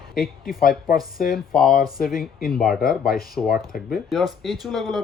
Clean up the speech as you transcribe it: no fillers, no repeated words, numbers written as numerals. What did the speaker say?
85% power saving inverter, 2200 watt থাকবে। এই চুলাগুলো।